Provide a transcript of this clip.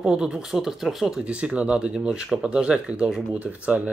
По поводу 200-х, 300-х действительно надо немножечко подождать, когда уже будет официальное.